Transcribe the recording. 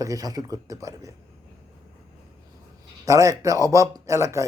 শাসন করতে পারবে। তারা একটা অভাব এলাকায়।